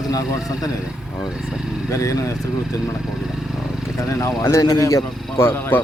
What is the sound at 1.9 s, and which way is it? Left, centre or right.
Speech, left.